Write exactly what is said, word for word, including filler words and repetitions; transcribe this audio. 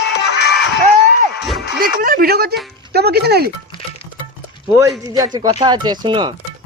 এই, দেখবি না ভিডিও করছে, তোমার কিছু নাইলি। বলছি যে একটা কথা আছে, শুনো।